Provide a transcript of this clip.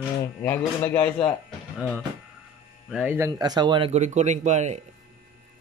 Gago na guys ah. Oh. Na ilang asawa na guring-kuring pa.